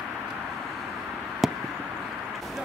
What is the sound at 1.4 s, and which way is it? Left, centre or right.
Chop, centre.